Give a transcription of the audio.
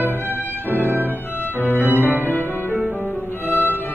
(no speech)